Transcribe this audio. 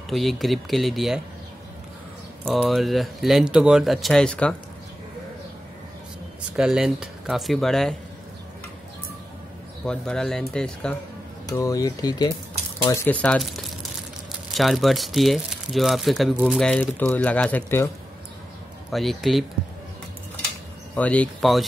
तो ये ग्रिप के लिए दिया है। और लेंथ तो बहुत अच्छा है इसका, इसका लेंथ काफ़ी बड़ा है, बहुत बड़ा लेंथ है इसका, तो ये ठीक है। और इसके साथ 4 बड्स दिए जो आपके कभी घूम गए तो लगा सकते हो, और ये क्लिप और एक पाउच।